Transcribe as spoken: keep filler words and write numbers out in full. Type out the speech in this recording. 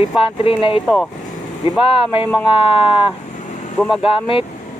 Pantry na ito. 'Di ba may mga gumagamit?